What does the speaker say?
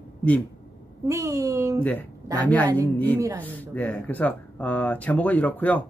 님. 님. 네, 남이 아닌 님이라는 노래. 네, 그래서 제목은 이렇고요.